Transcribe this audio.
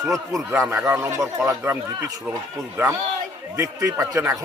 সুরতপুর গ্রাম, 11 নম্বর কলাগ্রাম GP Suratpur গ্রাম দেখতেই পাচ্ছেন এখন।